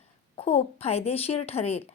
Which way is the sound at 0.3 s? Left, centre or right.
Left.